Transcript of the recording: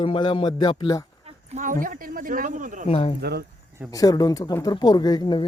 मळ्यामध्ये आपल्या. माऊली हॉटेलमध्ये. नाही, शेरडोनचं कोणतर पोरग एक नवीन.